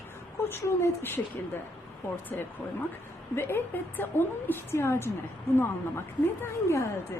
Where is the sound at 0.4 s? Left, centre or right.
Left.